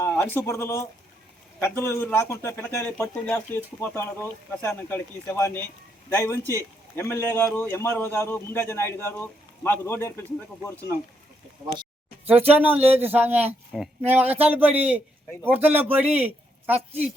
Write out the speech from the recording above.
అరుసు బురదలో పెద్దలు రాకుండా పిల్లకాయలు పట్టు లేస్తూ ఎత్తుకుపోతున్నారు శ్మశానం కాడికి శవాన్ని. దయ ఉంచి ఎమ్మెల్యే గారు, ఎంఆర్ఓ గారు, మునిరాజా నాయుడు గారు మాకు రోడ్డు ఏర్పించినందుకు కోరుతున్నాం. శ్మశానం లేదు స్వామి. మేము అవతల పడి బురదలో పడి కష్టి.